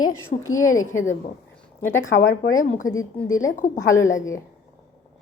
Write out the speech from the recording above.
শুকিয়ে রেখে দেবো। এটা খাওয়ার পরে মুখে দিলে খুব ভালো লাগে।